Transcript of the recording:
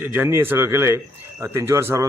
ज्यांनी हे सगळं केलं आहे त्यांच्यावर सर्व.